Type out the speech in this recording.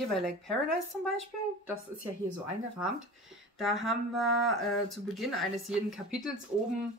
Hier bei Lake Paradise zum Beispiel, das ist ja hier so eingerahmt, da haben wir zu Beginn eines jeden Kapitels oben